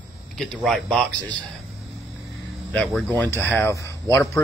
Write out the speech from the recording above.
Get the right boxes that we're going to have waterproof.